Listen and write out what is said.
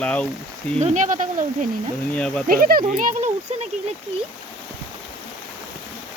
লাউ, সিম, ধনিয়া পাতাগুলো উঠেনি না? ধনিয়া পাতা। দেখি তো ধনিয়াগুলো উঠছে নাকি, এগুলো কি?